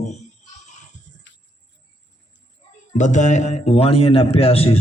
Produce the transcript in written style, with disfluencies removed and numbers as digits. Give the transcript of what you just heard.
બધા વાણીના પ્યાસી.